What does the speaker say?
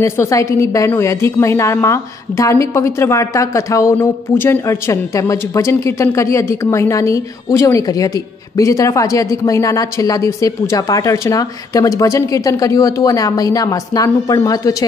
અને સોસાયટીની બહેનોએ અધિક મહિનામાં ધાર્મિક પવિત્ર વાર્તા કથાઓનું પૂજન અર્ચન તેમજ ભજન કીર્તન કરી અધિક મહિનાની ઉજવણી કરી હતી. બીજી તરફ આજે અધિક મહિનાના છેલ્લા દિવસે પૂજા પાઠ અર્ચના તેમજ ભજન કીર્તન કર્યું હતું અને આ મહિનામાં સ્નાનનું પણ મહત્વ છે.